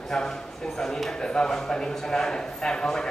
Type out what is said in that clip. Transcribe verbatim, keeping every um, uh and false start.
นะครับซึ่งตอนนี้ถ้าเกิดว่าวันวันนี้เขาชนะเนี่ยแต้มเขาก็จะ